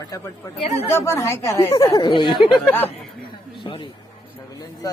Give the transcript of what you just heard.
तुझं पण हाय करायचं. सॉरी.